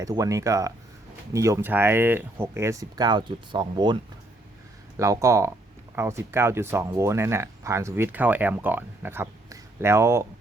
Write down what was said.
ทุกวันนี้ก็ นิยมใช้ 6S 19.2 โวลต์ เราก็เอา 19.2 โวลต์นั้นน่ะผ่านสวิตช์เข้าแอมป์ก่อนนะครับ แล้ว